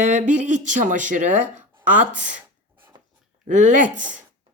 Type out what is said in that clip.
Bir iç çamaşırı, atlet.